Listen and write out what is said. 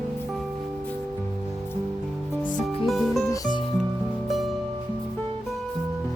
Закидує десь.